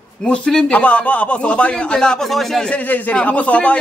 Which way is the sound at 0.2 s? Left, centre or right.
Centre.